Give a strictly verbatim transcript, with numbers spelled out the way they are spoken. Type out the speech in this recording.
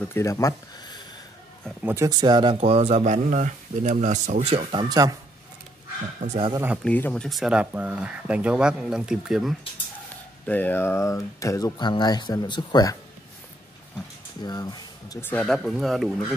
Cực kỳ đẹp mắt. Một chiếc xe đang có giá bán bên em là sáu triệu tám trăm. Mức giá rất là hợp lý cho một chiếc xe đạp mà dành cho các bác đang tìm kiếm để thể dục hàng ngày, rèn luyện sức khỏe. Thì một chiếc xe đáp ứng đủ những cái.